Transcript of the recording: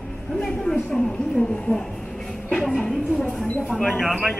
咁你今日送埋呢個嘅喎，送埋呢支嘅100蚊。喂，20蚊。